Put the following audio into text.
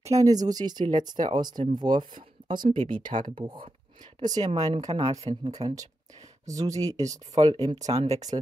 Kleine Susi ist die letzte aus dem Wurf aus dem Babytagebuch, das ihr in meinem Kanal finden könnt. Susi ist voll im Zahnwechsel.